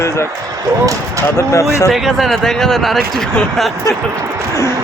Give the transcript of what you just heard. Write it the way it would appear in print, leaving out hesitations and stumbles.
হয়ে যাক তাদের ব্যবসা। দেখা যায় না, দেখা যায় না, আরেকটু।